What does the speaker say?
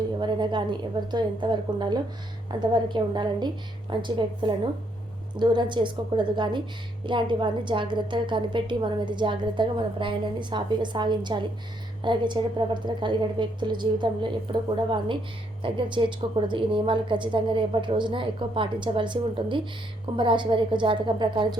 ఎవరైనా కానీ ఎవరితో ఎంతవరకు ఉండాలో అంతవరకే ఉండాలండి. మంచి వ్యక్తులను దూరం చేసుకోకూడదు. కానీ ఇలాంటి వారిని జాగ్రత్తగా కనిపెట్టి మనమైతే జాగ్రత్తగా మన ప్రయాణాన్ని సాఫీగా సాగించాలి. అలాగే చెడు ప్రవర్తన కలిగిన వ్యక్తుల జీవితంలో ఎప్పుడు కూడా వారిని దగ్గర చేర్చుకోకూడదు. ఈ నియమాలు ఖచ్చితంగా రేపటి రోజున ఎక్కువ పాటించవలసి ఉంటుంది. కుంభరాశి వారి యొక్క జాతకం ప్రకారం.